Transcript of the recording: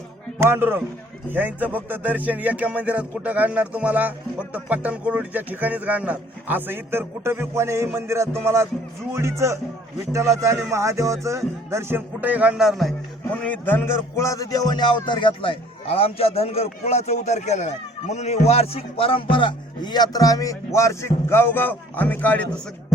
पांडुरंग ह्यांचं फक्त दर्शन एका मंदिरात कुठं घडणार तुम्हाला? फक्त पट्टण कोडोलीच्या ठिकाणीच घडणार. असं इतर कुठं बी कोण्याही मंदिरात तुम्हाला जोडीचं विठ्ठलाचं आणि महादेवाचं दर्शन कुठेही घडणार नाही. म्हणून ही धनगर कुळाचं देवाने अवतार घेतलाय आणि आमच्या धनगर कुळाचा उद्धार केलेला आहे. म्हणून ही वार्षिक परंपरा, ही यात्रा आम्ही वार्षिक गावगाव आम्ही काढीत.